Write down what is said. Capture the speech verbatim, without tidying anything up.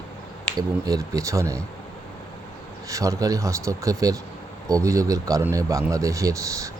এবং এর পেছনে সরকারি হস্তক্ষেপের অভিযোগের কারণে বাংলাদেশের।